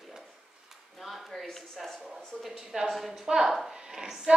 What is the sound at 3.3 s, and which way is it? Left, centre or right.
A woman's voice, centre.